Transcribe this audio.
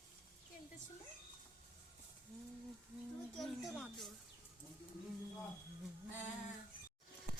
কেলতে ছিল। তুমি কেলতে বাঁদর। হ্যাঁ।